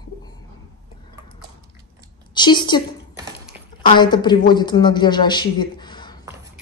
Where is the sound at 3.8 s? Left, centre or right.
Centre.